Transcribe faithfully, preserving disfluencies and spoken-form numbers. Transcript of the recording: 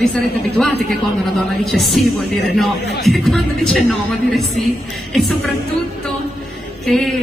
Vi sarete abituati che quando una donna dice sì vuol dire no, che quando dice no vuol dire sì, e soprattutto che